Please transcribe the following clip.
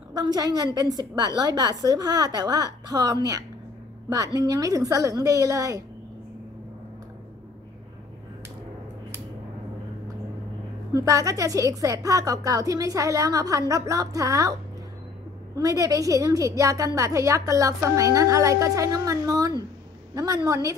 ต้องใช้เงินเป็น10 บาท100 บาทซื้อผ้าแต่ว่าทองเนี่ย บาทหนึ่งยังไม่ถึงสลึงดีเลย ตาก็จะฉีกเศษผ้าเก่าๆที่ไม่ใช้แล้วมาพันรอบๆเท้า ไม่ได้ไปฉีดยังฉีดยากันบาดทะยักกันหรอกสมัยนั้นอะไรก็ใช้น้ำมันมน น้ำมันมนนี่